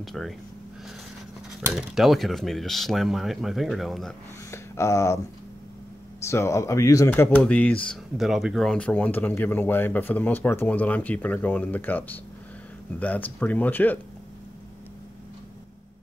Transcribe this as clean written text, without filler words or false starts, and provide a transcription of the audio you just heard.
It's very, very delicate of me to just slam my finger down on that. So I'll be using a couple of these that I'll be growing for ones that I'm giving away, but for the most part, the ones that I'm keeping are going in the cups. That's pretty much it.